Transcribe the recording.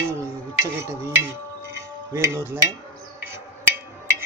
ஒரு உச்சக்கட்ட வெயில் வேலூரில்.